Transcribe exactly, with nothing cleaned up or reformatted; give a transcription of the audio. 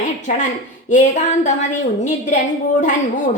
ക്ഷണൻ ഏകാന്തമതി ഉന്നിദ്രൻ ഗൂഢൻ മൂഢ.